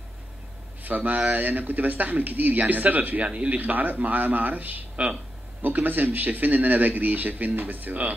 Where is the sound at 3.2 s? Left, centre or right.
Right.